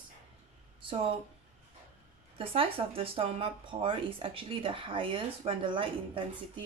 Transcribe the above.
So the size of the stoma pore is actually the highest when the light intensity